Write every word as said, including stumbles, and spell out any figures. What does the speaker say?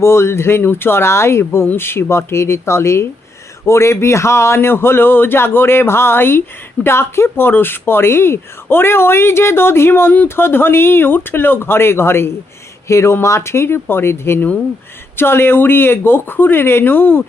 বল ধেনু চড়ায় বংশী বটের তলে। ওরে বিহান হলো জাগরে ভাই, ডাকে পরস্পরে। ওরে ওই যে দধিমন্থ ধ্বনি উঠল ঘরে ঘরে। হেরো মাঠের পরে ধেনু চলে উড়িয়ে গোখুর রেণু।